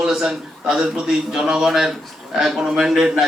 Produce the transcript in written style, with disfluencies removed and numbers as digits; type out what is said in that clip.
বলেছেন তাদের প্রতি জনগণের কোনো ম্যান্ডেট নাই।